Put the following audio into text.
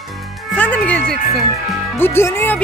Sen de mi geleceksin? Bu dönüyor.